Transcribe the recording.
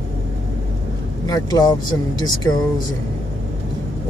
Nightclubs and discos and.